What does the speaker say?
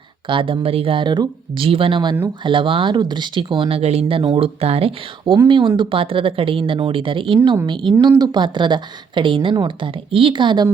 ಕಾದಂಬರಿಗಾರರು ಜೀವನವನ್ನು ಹಲವಾರು ದೃಷ್ಟಿಕೋನಗಳಿಂದ ನೋಡುತ್ತಾರೆ. ಒಮ್ಮೆ ಒಂದು ಪಾತ್ರದ ಕಡೆಯಿಂದ ನೋಡಿದರೆ ಇನ್ನೊಮ್ಮೆ ಇನ್ನೊಂದು ಪಾತ್ರದ ಕಡೆಯಿಂದ ನೋಡ್ತಾರೆ. ಈ.